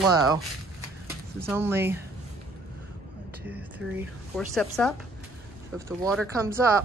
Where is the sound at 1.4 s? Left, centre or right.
Centre.